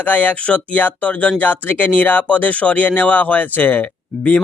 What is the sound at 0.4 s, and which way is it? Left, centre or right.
Speech, left.